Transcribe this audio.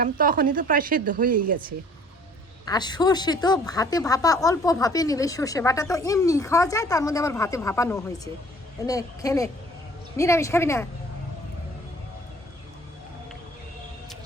তখনই তো প্রায় সেদ্ধ হয়েই গেছে। আর সর্ষে তো ভাতে ভাপা অল্প ভাপে নিলে সর্ষে বাটা তো এমনি খাওয়া যায়, তার মধ্যে আবার ভাতে ভাপানো হয়েছে। এনে খেলে নিরামিষ খাবি না?